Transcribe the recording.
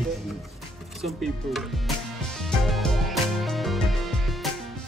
Some paper.